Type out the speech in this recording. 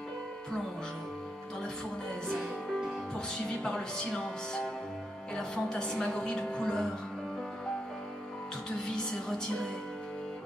Plonge dans la fournaise, poursuivi par le silence et la fantasmagorie de couleurs. Toute vie s'est retirée.